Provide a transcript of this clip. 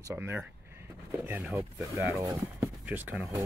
On there and hope that that'll just kind of hold.